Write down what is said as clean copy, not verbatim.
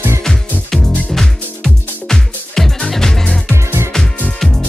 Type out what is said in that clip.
(no speech)